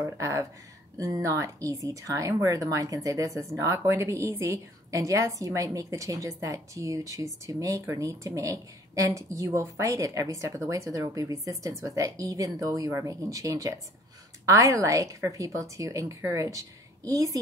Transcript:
Of not easy time where the mind can say, this is not going to be easy. And yes, you might make the changes that you choose to make or need to make, and you will fight it every step of the way. So there will be resistance with it, even though you are making changes. I like for people to encourage easy